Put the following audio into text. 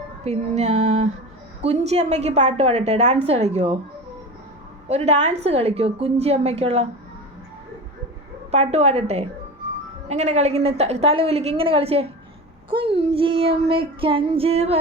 പിന്നെ കുഞ്ചിയമ്മയ്ക്ക് പാട്ട് പാടട്ടെ? ഡാൻസ് കളിക്കുമോ? ഒരു ഡാൻസ് കളിക്കുമോ? കുഞ്ചിയമ്മയ്ക്കുള്ള പാട്ട് പാടട്ടെ? എങ്ങനെ കളിക്കുന്ന? തല കുലുക്കി ഇങ്ങനെ കളിച്ചേ. കുഞ്ചിയമ്മയ്ക്ക് 5.